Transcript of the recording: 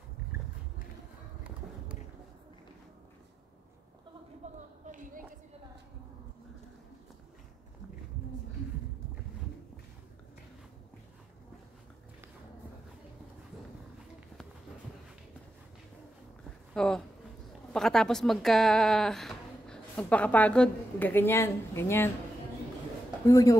Oh, pagkatapos magpakapagod, gaganyan, ganyan. Uy, huwag niyo.